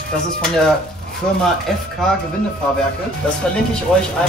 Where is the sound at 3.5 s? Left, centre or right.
Centre.